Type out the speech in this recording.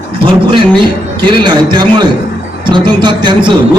भरपूर यांनी केलेलं आहे. त्यामुळे प्रथमतः त्यांचं.